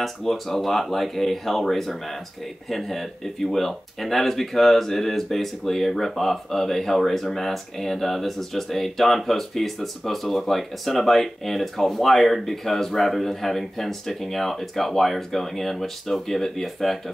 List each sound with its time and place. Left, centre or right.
0.0 s speech: centre